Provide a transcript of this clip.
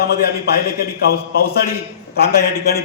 मध्ये आम्ही पाहिलं की आम्ही पावसाळी कांदा या ठिकाणी.